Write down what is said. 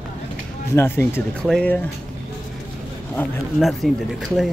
There's nothing to declare. I have nothing to declare.